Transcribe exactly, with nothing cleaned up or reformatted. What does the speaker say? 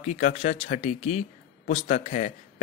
की कक्षा छठी की पुस्तक है।